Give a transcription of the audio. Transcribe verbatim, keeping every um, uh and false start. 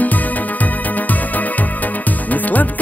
Не сладко.